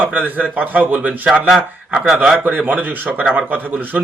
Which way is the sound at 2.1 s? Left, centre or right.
Right.